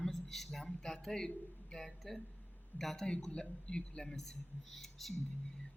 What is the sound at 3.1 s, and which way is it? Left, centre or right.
Speech, centre.